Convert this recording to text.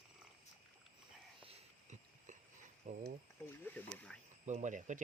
โอ้ โอ้ย เดี๋ยวเบียดหลาย เบิ่งบ่เนี่ย คือ